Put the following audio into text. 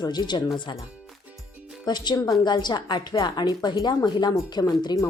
रोजी जन्म झाला. पश्चिम बंगालच्या आठव्या आणि पहिल्या महिला मुख्यमंत्री.